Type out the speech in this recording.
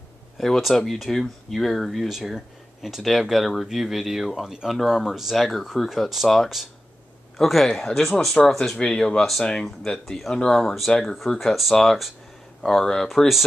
Hey, what's up YouTube? UA Reviews here, and today I've got a review video on the Under Armour Zaggar Crewcut socks. Okay, I just want to start off this video by saying that the Under Armour Zaggar Crewcut socks are pretty